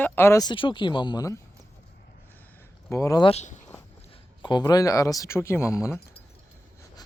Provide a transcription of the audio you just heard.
Arası çok iyi Mamba'nın. Bu aralar Kobra ile arası çok iyi Mamba'nın.